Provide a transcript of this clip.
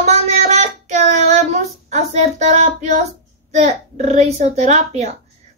Manera que debemos hacer terapias de risoterapia.